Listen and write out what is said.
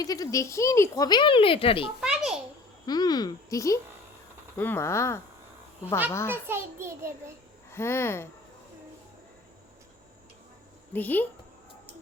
এটা দেখিনি, কবে আনলো এটা রে? পারে। দেখি। ও মা, ও বাবা। একটা সাইড দিয়ে দেবে। হ্যাঁ, দেখি।